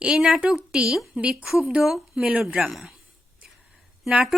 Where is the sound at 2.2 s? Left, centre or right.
Centre.